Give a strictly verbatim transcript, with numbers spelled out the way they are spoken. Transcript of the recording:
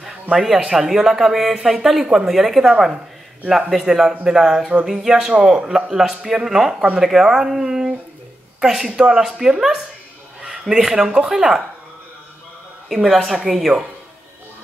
María salió la cabeza y tal, y cuando ya le quedaban la, desde la, de las rodillas o la, las piernas, ¿no? Cuando le quedaban casi todas las piernas, me dijeron, cógela. Y me la saqué yo.